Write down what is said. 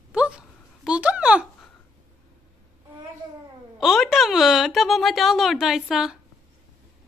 Bul. Buldun mu? Orada mı? Tamam hadi al oradaysa.